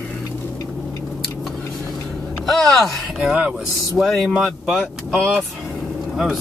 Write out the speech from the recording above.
And I was sweating my butt off. I was